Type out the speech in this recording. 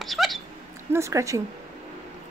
No scratching.